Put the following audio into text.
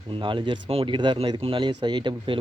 4-5 வருஷமாக ஓட்டிக்கிட்டு தான் இருந்தோம். இதுக்கு முன்னாலேயும் 855.